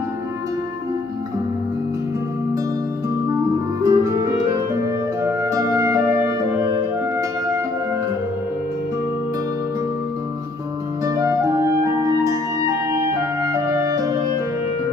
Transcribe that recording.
(no speech)